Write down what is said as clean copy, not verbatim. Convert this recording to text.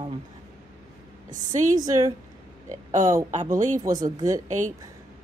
Caesar, I believe, was a good ape.